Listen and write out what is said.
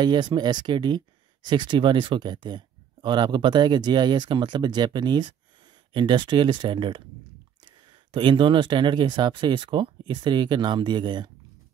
JIS में SKD 61 इसको कहते हैं। और आपको पता है कि JIS का मतलब है Japanese industrial standard. तो इन दोनों स्टैंडर्ड के हिसाब से इसको इस तरीके के नाम दिए गए हैं।